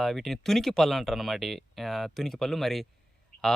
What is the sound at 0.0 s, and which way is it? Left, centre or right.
Speech, centre.